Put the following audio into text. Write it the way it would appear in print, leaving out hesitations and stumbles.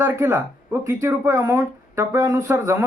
तारखेला व किती रुपये अमाऊंट टप्प्यानुसार जमा.